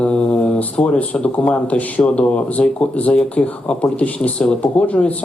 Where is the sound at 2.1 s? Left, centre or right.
Left.